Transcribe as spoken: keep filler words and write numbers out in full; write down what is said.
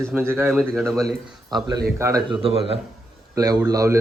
म्हणजे काय माहिती का, डबल आहे आपल्याला हे काढायचं होतं बघा, प्लायवूड लावले.